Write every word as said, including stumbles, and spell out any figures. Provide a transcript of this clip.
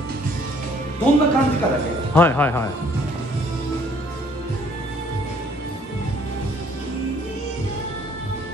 どんな感じかだけ。はいはいはい。